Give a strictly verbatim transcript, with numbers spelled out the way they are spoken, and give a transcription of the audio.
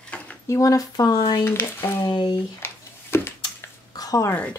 You wanna find a card.